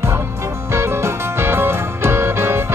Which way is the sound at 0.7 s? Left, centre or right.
Right.